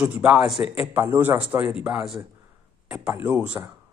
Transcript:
Di base, è pallosa la storia di base, è pallosa.